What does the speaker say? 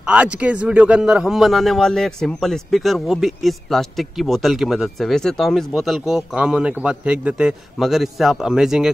आज के इस वीडियो के अंदर हम बनाने वाले एक सिंपल स्पीकर, वो भी इस प्लास्टिक की बोतल की मदद से। वैसे तो हम इस बोतल को काम होने के बाद फेंक देते, मगर इससे आप अमेजिंग एक